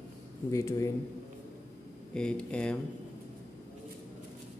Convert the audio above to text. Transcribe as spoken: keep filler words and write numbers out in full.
Between eight A M.